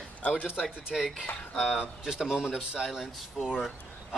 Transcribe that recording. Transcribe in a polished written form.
I would just like to take just a moment of silence for